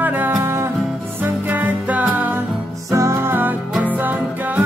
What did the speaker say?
Ada sengketa saat sangka.